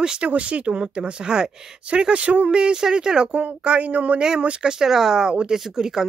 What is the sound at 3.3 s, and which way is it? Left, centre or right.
Speech, right.